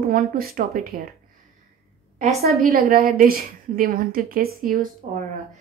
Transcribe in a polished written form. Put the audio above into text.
Want to stop it here. ऐसा भी लग रहा है they want to kiss you और।